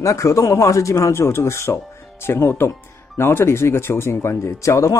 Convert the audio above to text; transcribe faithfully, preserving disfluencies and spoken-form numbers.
那可动的话是基本上只有这个手前后动，然后这里是一个球形关节，脚的话。